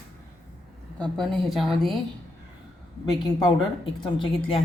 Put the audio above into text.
आता आपण ह्याच्यामध्ये बेकिंग पावडर 1 चमचा घेतली आहे.